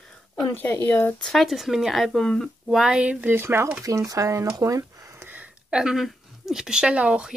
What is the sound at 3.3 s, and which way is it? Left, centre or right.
Speech, right.